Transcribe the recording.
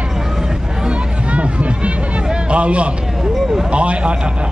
Oh, look, I